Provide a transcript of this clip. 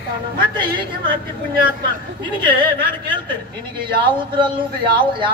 ಮತ್ತೆ ಹೀಗೆ ಮಾಡ್ತಿ ಪುಣ್ಯಾತ್ಮ. ನಿನಗೆ ನಾನು ಕೇಳ್ತೇನೆ, ನಿನಗೆ ಯಾವುದ್ರಲ್ಲೂ ಯಾವ.